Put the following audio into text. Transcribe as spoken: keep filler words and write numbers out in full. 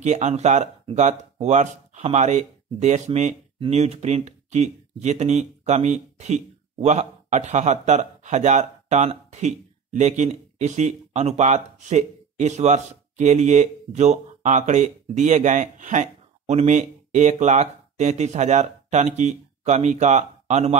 के अनुसार गत वर्ष हमारे देश में न्यूज़प्रिंट की जितनी कमी थी वह अठहत्तर हजार टन थी, लेकिन इसी अनुपात से इस वर्ष के लिए जो आंकड़े दिए गए हैं उनमें एक लाख तैंतीस हजार टन की कमी का अनुमान।